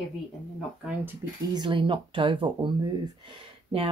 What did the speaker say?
Heavy and they're not going to be easily knocked over or moved. Now,